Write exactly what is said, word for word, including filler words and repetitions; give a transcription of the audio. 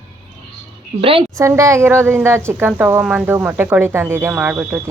ಬ್ರೆಂಚ್. Sunday ಆಗಿರೋದ್ರಿಂದ chicken ತೊಗೊಂಬಂದು ಮೊಟ್ಟೆ ಕೋಳಿ ತಂದಿದ್ದೆ, ಮಾಡಿಬಿಟ್ಟು.